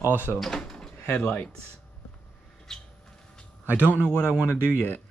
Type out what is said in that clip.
Also, headlights. I don't know what I want to do yet.